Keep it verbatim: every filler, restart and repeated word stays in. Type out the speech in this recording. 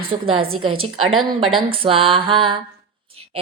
સુખદાસજી કહે છે કે અડંગ બડંગ સ્વાહા.